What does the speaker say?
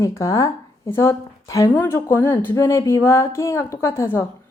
그러니까 그래서 닮음 조건은 두 변의 비와 끼임각 똑같아서.